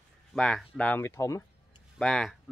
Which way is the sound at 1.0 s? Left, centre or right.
Left.